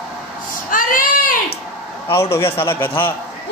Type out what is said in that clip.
अरे आउट हो गया साला गधा।